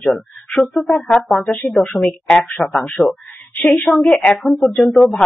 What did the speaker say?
জন। সুস্থতার হার ৮৫.১%। সেই সঙ্গে এখন পর্যন্ত।